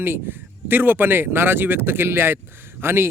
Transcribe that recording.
तीव्रपणे नाराजी व्यक्त केलेली आहेत आणि.